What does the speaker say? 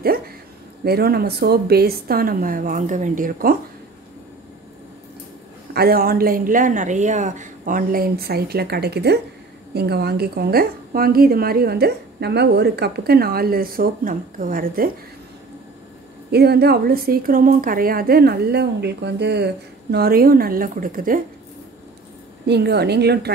வெறும் நம்ம soap base தான் நம்ம வாங்க வேண்டியிருக்கோம். அது ஆன்லைனில் நிறையா ஆன்லைன் சைட்டில் கிடைக்குது. நீங்கள் வாங்கிக்கோங்க. வாங்கி இது மாதிரி வந்து நம்ம ஒரு கப்புக்கு 4 சோப் நமக்கு வருது. இது வந்து அவ்வளோ சீக்கிரமும் கரையாது, நல்லா உங்களுக்கு வந்து நுரையும் நல்லா கொடுக்குது. நீங்களும் ட்ரை.